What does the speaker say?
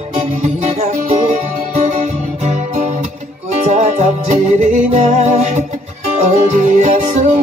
Ingin aku, ku tatap dirinya, oh dia.